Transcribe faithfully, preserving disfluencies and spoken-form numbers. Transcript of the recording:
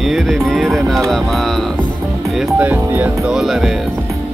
Mire, mire nada más. Esta es diez dólares.